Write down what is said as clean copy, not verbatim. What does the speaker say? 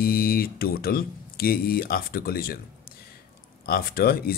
Total, KE after collision, after is.